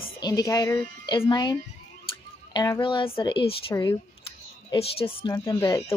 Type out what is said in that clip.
Indicator is made. And I realized that it is true. It's just nothing but the